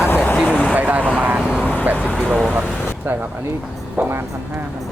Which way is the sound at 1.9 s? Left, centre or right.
Centre.